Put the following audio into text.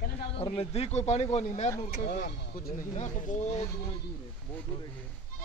और नजदीक कोई पानी को नहीं, नहर नूर कोई कुछ नहीं। नहर तो बहुत दूर है, बहुत दूर है।